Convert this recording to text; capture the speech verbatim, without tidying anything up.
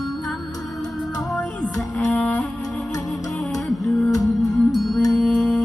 Ngăn lối rẽ đường về.